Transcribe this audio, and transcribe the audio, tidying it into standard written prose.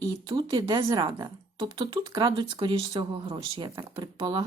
І тут іде зрада. Тобто тут крадуть, скоріш всього, гроші, я так предполагаю.